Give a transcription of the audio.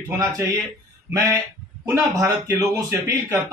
होना चाहिए। मैं पुनः भारत के लोगों से अपील करता।